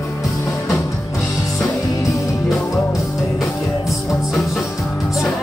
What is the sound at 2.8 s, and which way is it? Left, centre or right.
Music, centre.